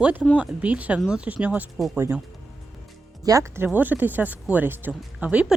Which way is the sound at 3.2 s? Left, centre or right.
Right.